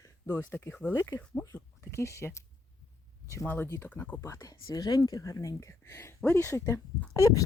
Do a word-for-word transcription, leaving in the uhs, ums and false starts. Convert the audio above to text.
До ось таких великих можу такі ще чимало діток накопати. Свіженьких, гарненьких. Вирішуйте. А я пішла.